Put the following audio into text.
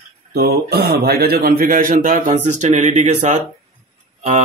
तो भाई का जो कॉन्फ़िगरेशन था कंसिस्टेंट एलईडी के साथ।